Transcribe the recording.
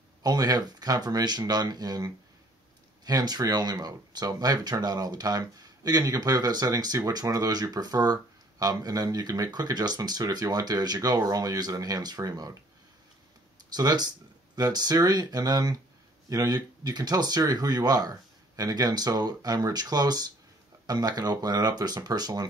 Only have confirmation done in hands-free only mode. So I have it turned on all the time. Again, you can play with that setting, see which one of those you prefer, and then you can make quick adjustments to it if you want to as you go, or only use it in hands-free mode. So that's Siri, and then you can tell Siri who you are. And again, so I'm Rich Close. I'm not going to open it up. There's some personal